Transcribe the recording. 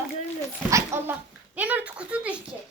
Görmüyorsun. Ay Allah. Demir kutu düşecek.